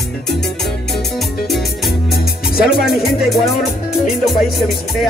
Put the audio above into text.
Salud para mi gente de Ecuador, lindo país que visité.